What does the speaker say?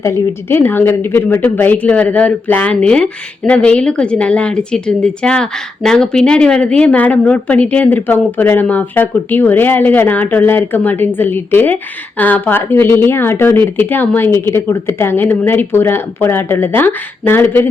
தள்ளி விட்டுட்டு நாங்கள் 2 பேர் மட்டும் பைக்கில் வரதா ஒரு பிளானு. ஏன்னா வெயிலும் கொஞ்சம் நல்லா அடிச்சிட்டு இருந்துச்சா. நாங்கள் பின்னாடி வரதையே மேடம் நோட் பண்ணிகிட்டே இருந்திருப்பாங்க போல. நம்ம அஃப்ரா குட்டி ஒரே ஆளுங்க, நான் ஆட்டோலாம் இருக்க மாட்டேன்னு சொல்லிட்டு பாதி வழியிலேயே ஆட்டோ நிறுத்திட்டு அம்மா எங்ககிட்ட கொடுத்துட்டாங்க. இந்த முன்னாடி போகிற ஆட்டோவில் தான் 4 பேர்.